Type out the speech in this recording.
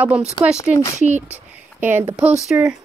Album's question sheet and the poster.